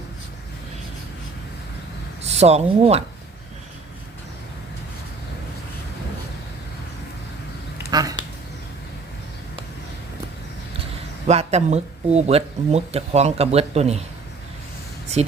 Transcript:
สองงวด อ่ะ ว่าแต่หมึกปู่เบิด หมึกเจ้าของกะเบิดตัวนี้ สิ